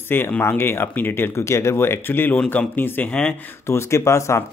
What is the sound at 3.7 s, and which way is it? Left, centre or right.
Speech, left.